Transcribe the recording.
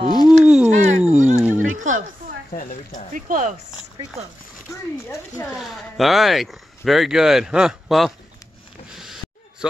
Ooh. Pretty close. 10 every time. Pretty close. Pretty close. 3 every time. All right. Very good. Huh. Well. So.